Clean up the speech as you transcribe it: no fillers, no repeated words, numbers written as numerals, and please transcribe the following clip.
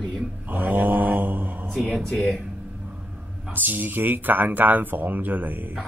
簾拉一拉，遮一遮，自己間間房出嚟。間。